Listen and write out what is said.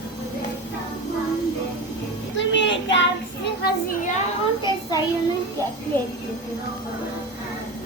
Mutlu Dergisi Haziran 14 sayını çekti.